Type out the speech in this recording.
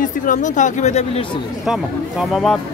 Instagram'dan takip edebilirsiniz. Tamam. Tamam abi.